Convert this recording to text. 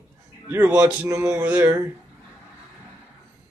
You're watching them over there.